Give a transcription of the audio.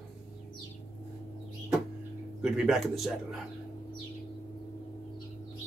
Good to be back in the saddle.